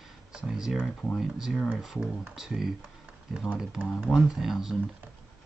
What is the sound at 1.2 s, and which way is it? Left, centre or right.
Speech, centre.